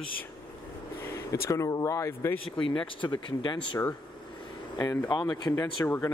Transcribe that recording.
It's going to arrive basically next to the condenser, and on the condenser we're going